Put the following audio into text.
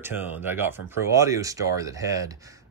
Tone that I got from Pro Audio Star that had